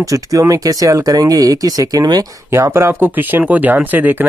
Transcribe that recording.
चुटकियों में कैसे हल करेंगे एक ही सेकंड में। यहाँ पर आपको क्वेश्चन को ध्यान से देखना।